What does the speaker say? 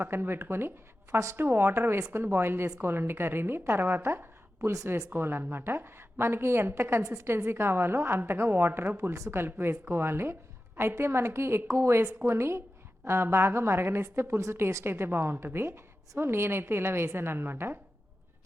పక్కన పెట్టుకొని first water వేసుకొని బాయిల్ చేసుకోవాలండి కర్రీని. తర్వాత పులుసు వేసుకోవాలన్నమాట. మనకి ఎంత కన్సిస్టెన్సీ కావాలో అంతగా వాటర్ పులుసు కలిపి వేసుకోవాలి. అయితే మనకి ఎక్కువ వేసుకొని బాగా మరగనిస్తే పులుసు టేస్ట్ అయితే బాగుంటుంది. సో నేనైతే ఇలా వేసాను అనమాట.